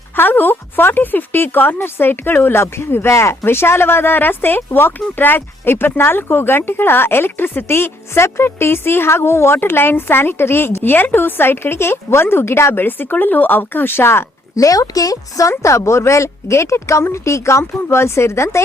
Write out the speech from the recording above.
ಹಾಗೂ 40-50 ಕಾರ್ನರ್ ಸೈಟ್ಗಳು ಲಭ್ಯವಿವೆ. ವಿಶಾಲವಾದ ರಸ್ತೆ, ವಾಕಿಂಗ್ ಟ್ರ್ಯಾಕ್, 24 ಗಂಟೆಗಳ electricity, separate TC ಹಾಗೂ water line, sanitary. ಎರಡು ಸೈಟ್ಗಳಿಗೆ ಒಂದು ಗಿಡ ಬೆಳೆಸಿಕೊಳ್ಳಲು ಅವಕಾಶ. ಲೇಔಟ್ಗೆ ಸ್ವಂತ borewell, gated community compound wall ಸೇರಿದಂತೆ.